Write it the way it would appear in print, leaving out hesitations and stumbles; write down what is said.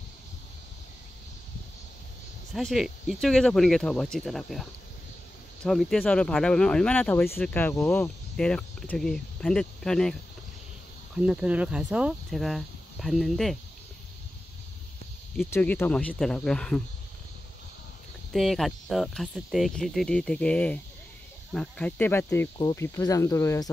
사실 이쪽에서 보는 게 더 멋지더라고요. 저 밑에서를 바라보면 얼마나 더 멋있을까 하고 저기 반대편에 건너편으로 가서 제가 봤는데 이쪽이 더 멋있더라고요. 그때 갔을 때 길들이 되게 막 갈대밭도 있고 비포장도로여서.